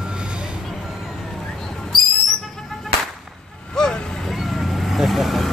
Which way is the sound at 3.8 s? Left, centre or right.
Centre.